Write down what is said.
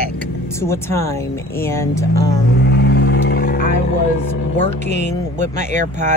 To a time, and I was working with my AirPods.